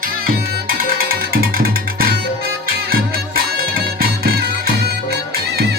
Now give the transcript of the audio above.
(no speech)